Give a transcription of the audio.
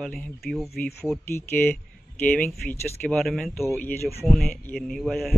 वाले हैं Vivo V40 के गेमिंग फीचर्स के बारे में। तो ये जो फ़ोन है ये न्यू आया है।